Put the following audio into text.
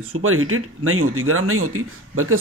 Super heated नहीं होती, गर्म नहीं होती, बल्कि।